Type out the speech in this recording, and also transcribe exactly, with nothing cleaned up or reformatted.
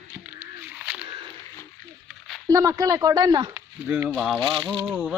എന്നാ മക്കളെ കൊട എന്നാ. ഇത് വാവാ.